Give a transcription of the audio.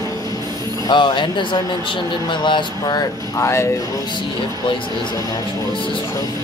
Oh, and as I mentioned in my last part, I will see if Blaze is an actual assist trophy.